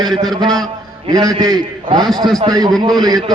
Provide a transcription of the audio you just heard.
గారి తరఫున ఈనాటి రాష్ట్ర స్థాయి ఒంగోలు ఎద్దు.